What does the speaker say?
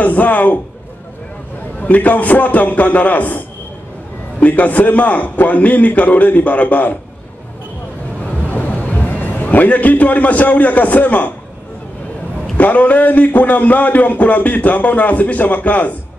Zao. Nikamfuata mkandarasi nikasema, kwa nini Kaloleni barabara? Mwenyekiti wa halmashauri akasema, Kaloleni kuna mradi wa Mkurabita ambao unarasimisha makazi.